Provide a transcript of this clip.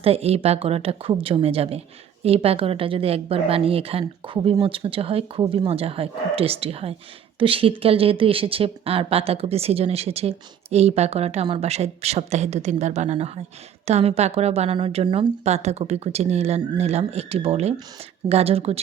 তাই এই পাকোড়াটা খুব জমে যাবে। এই পাকোড়াটা যদি একবার বানিয়ে খান, খুবই মুচমুচে হয়, খুবই মজা হয়, খুব টেস্টি হয়। তো শীতকাল যেহেতু এসেছে আর পাতাকপি সিজন এসেছে, এই পাকোড়াটা আমার বাসায় সপ্তাহে 2-3 বার বানানো হয়। তো আমি পাকোড়া বানানোর জন্য পাতাকপি কুচি নিলাম একটি বলে, গাজর কুচি।